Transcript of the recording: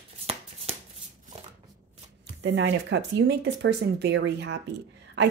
The Nine of Cups. You make this person very happy. I